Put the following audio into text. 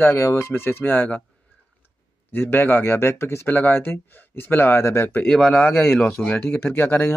जाएगा, वो इसमें से इसमें आएगा। जैसे बैग आ गया, बैग पे किस पे लगाए थे, इस पे लगाया था बैग पे, ये वाला आ गया, ये लॉस हो गया, ठीक है। फिर क्या करेंगे?